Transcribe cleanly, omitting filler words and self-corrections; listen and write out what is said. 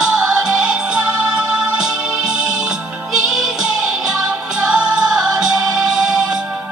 Sai, disegna un fiore.